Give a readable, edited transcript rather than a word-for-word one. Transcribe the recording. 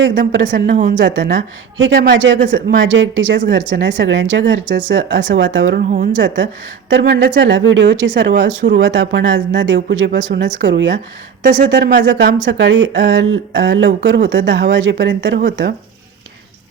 एकदम प्रसन्न होऊन जातं ना. हे काय माझ्या एकटीच्याच घरचं नाही, सगळ्यांच्या घरचंच असं वातावरण होऊन जातं. तर म्हणलं चला, व्हिडिओची सुरुवात आपण आज ना देवपूजेपासूनच करूया. तसं तर माझं काम सकाळी लवकर होतं, 10 वाजेपर्यंत होतं.